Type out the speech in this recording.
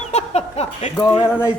Igual era na